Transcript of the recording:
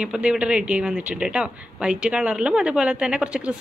ഉണ്ണിയപ്പം ഇവിടെ റെഡിയായി വന്നിട്ടുണ്ട് കേട്ടോ. വൈറ്റ് കളറിലും അതുപോലെ തന്നെ കുറച്ച്.